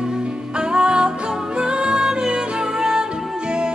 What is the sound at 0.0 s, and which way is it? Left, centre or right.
Music, right.